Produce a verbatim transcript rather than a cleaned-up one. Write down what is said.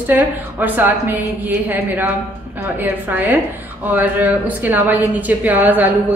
और साथ में ये है मेरा एयर फ्रायर और उसके अलावा ये नीचे प्याज, आलू।